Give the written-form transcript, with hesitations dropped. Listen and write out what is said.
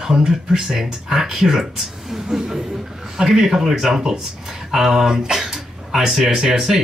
100% accurate. I'll give you a couple of examples. I say, I say, I say.